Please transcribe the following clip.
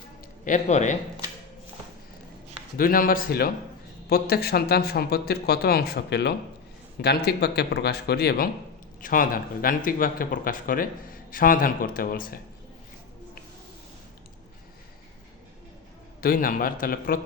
এরপরে 2 নম্বর ছিল প্রত্যেক সন্তান সম্পত্তির কত অংশ পেল, গাণিতিক বাক্যে প্রকাশ করি এবং সমাধান করি। গাণিতিক বাক্যে প্রকাশ করে সমাধান করতে বলছে। 2 নাম্বার, তাহলে।